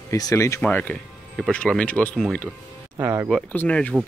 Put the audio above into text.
Excelente marca. Eu particularmente gosto muito. Ah, agora que os nerds vão